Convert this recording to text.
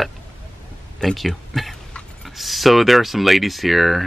Thank you. So there are some ladies here.